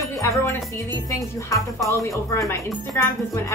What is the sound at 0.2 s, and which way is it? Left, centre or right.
Music, left.